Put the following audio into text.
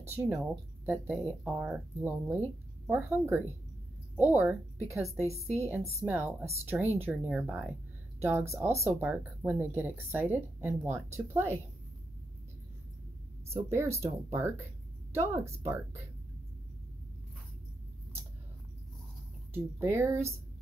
You know that they are lonely or hungry, or because they see and smell a stranger nearby. Dogs also bark when they get excited and want to play. So bears don't bark, dogs bark. Do bears